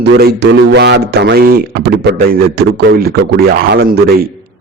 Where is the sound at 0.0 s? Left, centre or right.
Right.